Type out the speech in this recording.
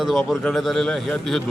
वापर करण्यात आलेला आहे. हे अतिशय.